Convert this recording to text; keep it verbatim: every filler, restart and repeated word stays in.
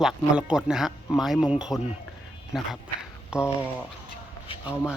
วักมรกตนะฮะไม้มงคล นะครับ ก็ เอามา